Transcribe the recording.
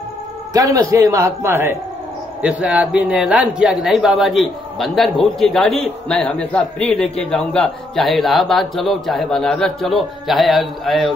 कर्म से महात्मा है। इस आदमी ने ऐलान किया कि नहीं बाबा जी, बंदर भूत की गाड़ी मैं हमेशा फ्री लेके जाऊंगा, चाहे इलाहाबाद चलो, चाहे बनारस चलो, चाहे।